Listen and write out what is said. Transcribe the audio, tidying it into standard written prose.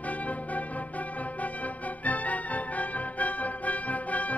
(no speech)